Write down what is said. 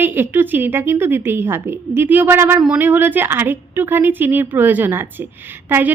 একটু চিনিটা কিন্তু দিতেই হবে। দ্বিতীয়বার আমার মনে হলো যে আরেকটুখানি চিনির প্রয়োজন আছে, তাই জন্য।